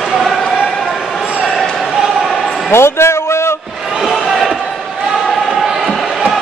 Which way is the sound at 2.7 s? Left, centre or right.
Left.